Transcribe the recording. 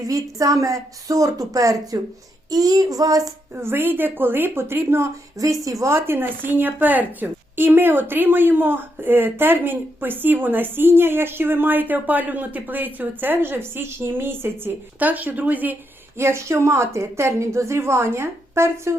Від саме сорту перцю. І у вас вийде, коли потрібно висівати насіння перцю. І ми отримаємо термін посіву насіння, якщо ви маєте опалювальну теплицю, це вже в січні місяці. Так що, друзі, якщо мати термін дозрівання перцю,